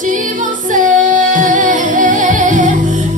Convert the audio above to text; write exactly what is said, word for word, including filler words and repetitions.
De você.